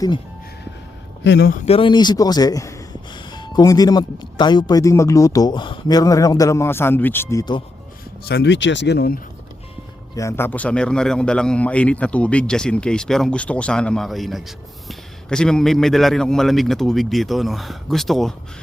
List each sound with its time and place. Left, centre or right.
1.2 s speech: left
1.6 s speech: left
8.2 s speech: left
10.2 s a man's voice: centre